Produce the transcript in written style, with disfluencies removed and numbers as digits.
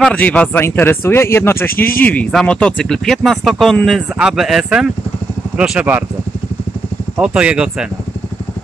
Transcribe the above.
Bardziej Was zainteresuje i jednocześnie zdziwi. Za motocykl 15-konny z ABS-em, proszę bardzo. Oto jego cena.